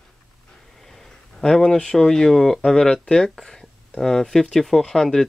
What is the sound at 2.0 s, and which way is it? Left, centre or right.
Speech, centre.